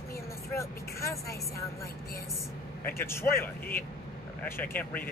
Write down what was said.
Me in the throat because I sound like this. And Consuela, he... Actually, I can't read.